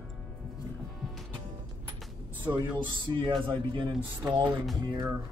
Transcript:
So you'll see as I begin installing here,